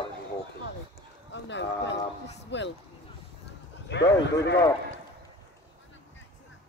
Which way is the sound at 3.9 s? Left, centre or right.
Left.